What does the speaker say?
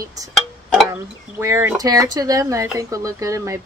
Wear and tear to them that I think would look good in my